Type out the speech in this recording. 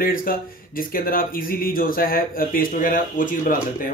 Blades का, जिसके अंदर आप इजीली जो सा है पेस्ट वगैरह वो चीज़ बना सकते हैं।